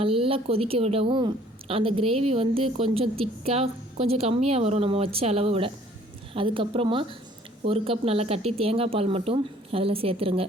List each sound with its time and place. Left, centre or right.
0.0 s a woman's voice: centre